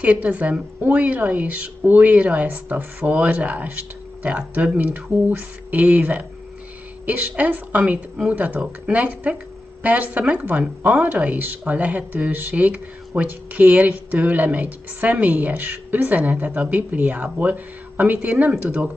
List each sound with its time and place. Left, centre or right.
0.0 s speech: centre